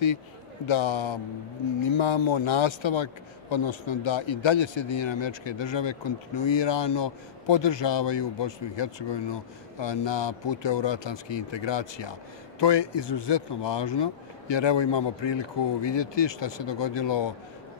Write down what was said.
Da imamo nastavak, odnosno da i dalje Sjedinjene Američke Države kontinuirano podržavaju Bosnu i Hercegovinu na putu euroatlantskih integracija. To je izuzetno važno, jer evo imamo priliku vidjeti šta se dogodilo.